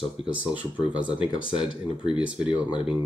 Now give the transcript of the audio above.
Because social proof, as I think I've said in a previous video, it might have been